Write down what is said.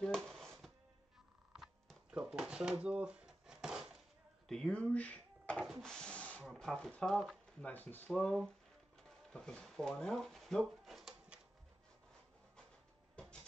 Cut both sides off. The huge. I'm gonna pop the top, nice and slow. Nothing's falling out. Nope.